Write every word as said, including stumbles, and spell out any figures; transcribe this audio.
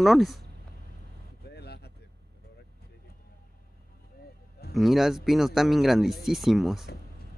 Mira, esos pinos están bien grandísimos.